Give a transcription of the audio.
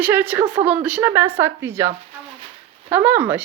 Dışarı çıkın salonun dışına, ben saklayacağım. Tamam. Tamam mı?